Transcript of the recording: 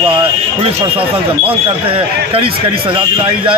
हुआ है। पुलिस प्रशासन से मांग करते हैं कड़ी से कड़ी सजा दिलाई जाए।